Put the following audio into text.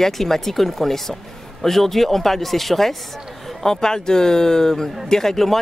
Climatiques que nous connaissons. Aujourd'hui, on parle de sécheresse, on parle de dérèglement.